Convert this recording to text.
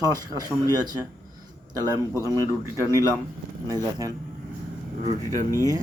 Sauce kasundi আছে। তাহলে আমি প্রথমে রুটিটা নিলাম, এই দেখেন রুটিটা নিয়ে।